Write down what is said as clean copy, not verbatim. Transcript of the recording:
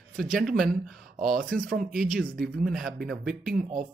So gentlemen, since from ages the women have been a victim of